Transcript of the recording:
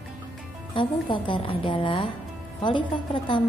Abu Bakar adalah khalifah pertama.